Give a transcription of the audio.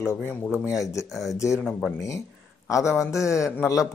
முழுமையாக ஜீரணம் பண்ணி அதை வந்து நல்லா.